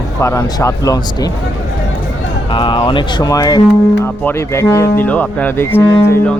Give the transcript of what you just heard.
ফারহান 7 লঞ্চটি অনেক সময় পরে ব্যাক গিয়ার দিল। আপনারা দেখছিলেন যে এই লঞ্চ।